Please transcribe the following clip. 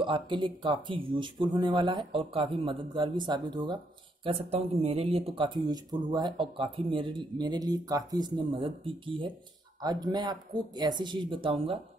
तो आपके लिए काफ़ी यूजफुल होने वाला है और काफ़ी मददगार भी साबित होगा। कह सकता हूँ कि मेरे लिए तो काफ़ी यूजफुल हुआ है और काफ़ी मेरे लिए काफ़ी इसने मदद भी की है। आज मैं आपको ऐसी चीज़ बताऊंगा।